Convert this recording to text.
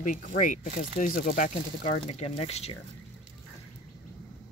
Be great because these will go back into the garden again next year.